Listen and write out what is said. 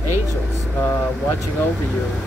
Angels watching over you.